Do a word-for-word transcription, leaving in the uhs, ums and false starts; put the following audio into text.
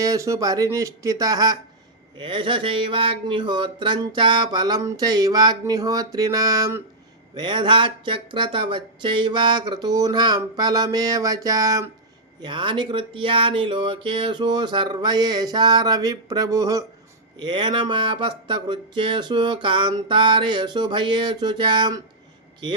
పరినిష్ఠితః. ఏష చైవాగ్నిహోత్రం చ ఫలం చైవాగ్నిహోత్రిణాం వేదాచ్చక్రతవచ్చైవ క్రతూనాం ఫలమేవ చ. యాని కృత్యాని లోకేషు సర్వ ఏషా రవిప్రభుః. ఏనమాపస్తకృత్యేషు కాంతారేషు భయేషు చ.